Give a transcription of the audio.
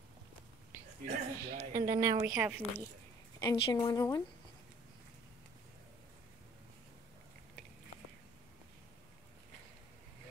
And then now we have the engine 101.